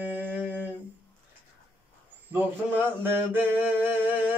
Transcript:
Dostuna dedim.